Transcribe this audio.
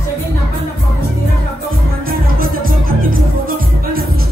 Cheguei na banda pra vos tirar rabão, mandar a voz da boca tipo fogão. Banda.